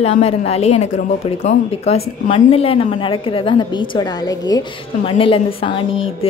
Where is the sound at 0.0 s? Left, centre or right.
Left.